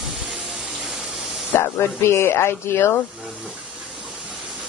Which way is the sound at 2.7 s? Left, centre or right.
Left.